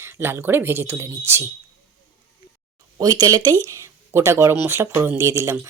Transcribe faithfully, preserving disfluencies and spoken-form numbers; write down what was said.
লাল করে ভেজে তুলে নিচ্ছি। ওই তেলেতেই গোটা গরম মশলা ফোড়ন দিয়ে দিলাম।